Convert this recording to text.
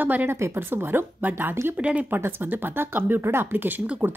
மாதிரியான பேப்பர்ஸும் வரும். பட் அதிகப்படியான இம்பார்ட்டன்ஸ் வந்து பார்த்தா கம்ப்யூட்டரோட அப்ளிகேஷனுக்கு கொடுத்து.